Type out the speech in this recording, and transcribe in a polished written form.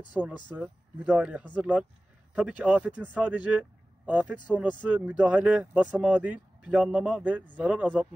Sonrası müdahaleye hazırlar. Tabii ki afetin sadece afet sonrası müdahale basamağı değil, planlama ve zarar azaltma.